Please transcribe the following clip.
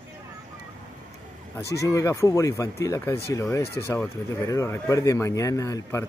Así se juega fútbol infantil acá en Siloé este sábado 3 de febrero. Recuerde, mañana el partido.